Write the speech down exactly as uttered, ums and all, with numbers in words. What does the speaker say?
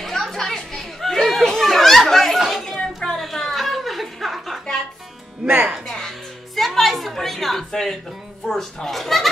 Don't touch me. Sit there in front of um, Oh my God. That's Matt. Matt. Sit by Sabrina. You can say it the first time.